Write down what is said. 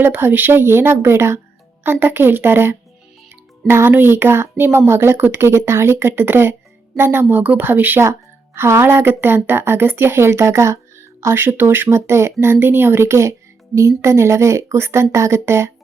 ಭವಿಷ್ಯ ಏನಾಗಬೇಡ ಅಂತ ಕೇಳ್ತಾರೆ. ನಾನು ಈಗ ನಿಮ್ಮ ಮಗಳ ಕುತ್ತಿಗೆಗೆ ತಾಳಿ ಕಟ್ಟಿದ್ರೆ ನನ್ನ ಮಗು ಭವಿಷ್ಯ ಹಾಳಾಗತ್ತೆ ಅಂತ ಅಗಸ್ತ್ಯ ಹೇಳಿದಾಗ ಅಶುತೋಷ್ ಮತ್ತೆ ನಂದಿನಿ ಅವರಿಗೆ ನಿಂತ ನೆಲವೇ ಕುಸ್ತಂತಾಗತ್ತೆ.